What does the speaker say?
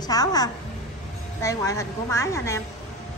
6 ha. Đây ngoại hình của máy nha anh em.